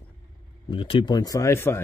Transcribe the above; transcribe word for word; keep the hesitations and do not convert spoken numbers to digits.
We got two point five five.